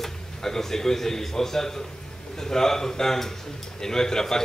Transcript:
a consecuencia del glifosato. Estos trabajos están en nuestra página.